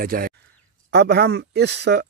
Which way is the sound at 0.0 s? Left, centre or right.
Right.